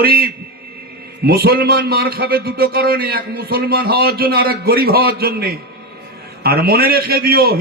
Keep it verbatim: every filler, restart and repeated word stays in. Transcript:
গরিব মুসলমান মার খাবে দুটো কারণে, এক মুসলমান হওয়ার জন্য আর এক গরিব হওয়ার জন্য। আর মনে রেখে দিও।